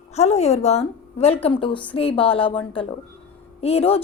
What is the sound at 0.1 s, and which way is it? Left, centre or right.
A woman's voice, left.